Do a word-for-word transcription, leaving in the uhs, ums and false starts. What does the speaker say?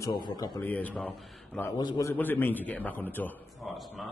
Tour for a couple of years, pal. Like, what, what, what does it mean to getting back on the tour? Oh, it's mad.